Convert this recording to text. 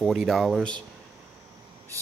$40.